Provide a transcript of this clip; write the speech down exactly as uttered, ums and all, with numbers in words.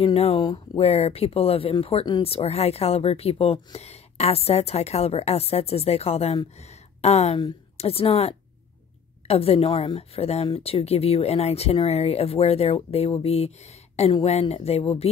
You know, where people of importance or high caliber people, assets, high caliber assets as they call them, um, it's not of the norm for them to give you an itinerary of where they will be and when they will be.